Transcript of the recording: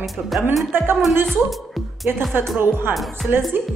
ኢትዮጵያ የምንጠቀመው ንጹህ የተፈጥሮ ውሃ ነው። ስለዚህ